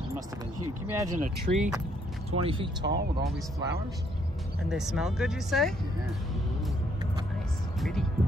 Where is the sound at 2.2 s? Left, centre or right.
Centre.